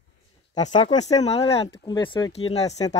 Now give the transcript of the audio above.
Tá só com uma semana, Leandro. Tu começou aqui na Senta.